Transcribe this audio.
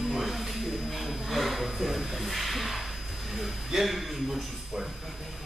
Я люблю ночью спать.